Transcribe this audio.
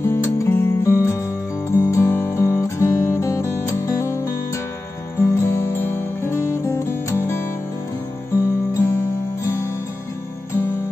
(no speech)